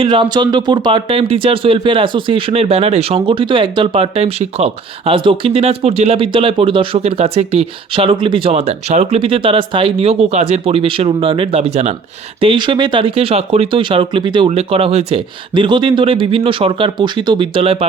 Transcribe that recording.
Ramchandrapur part time teachers welfare অ্যাসোসিয়েশনের ব্যানারে সংগঠিত একদল পার্ট টাইম শিক্ষক আজ দক্ষিণ দিনাজপুর জেলা বিদ্যালয় পরিদর্শকের কাছে একটি স্মারকলিপি জমা দেন। স্মারকলিপিতে তারা স্থায়ী নিয়োগ ও কাজের পরিবেশের উন্নয়নের দাবি জানান। 23শে মে তারিখে স্বাক্ষরিত এই স্মারকলিপিতে উল্লেখ করা হয়েছে, দীর্ঘদিন ধরে বিভিন্ন সরকার পোষিত বিদ্যালয়।